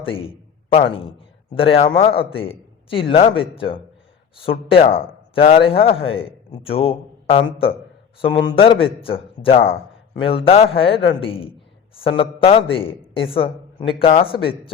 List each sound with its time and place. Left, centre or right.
0.0 s a man's voice: left
4.7 s a man's voice: left